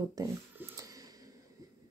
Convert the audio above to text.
होते हैं।